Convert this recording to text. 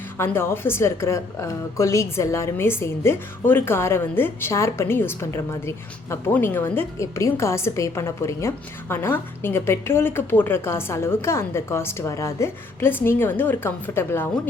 அந்த ஆஃபீஸில் இருக்கிற கொலீக்ஸ் எல்லாருமே சேர்ந்து ஒரு காரை வந்து ஷேர் பண்ணி யூஸ் பண்ணுற மாதிரி. அப்போது நீங்கள் வந்து எப்படியும் காசு பே பண்ண போகிறீங்க. ஆனால் நீங்கள் பெட்ரோலுக்கு போடுற காசு அளவுக்கு அந்த காஸ்ட் வராது. ப்ளஸ் நீங்கள் வந்து ஒரு கம்ஃபர்டபுளாகவும்.